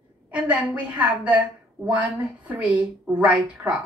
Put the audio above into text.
And then we have the 1-3 right cross.